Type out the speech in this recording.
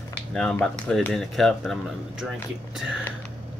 Now I'm about to put it in a cup and I'm going to drink it.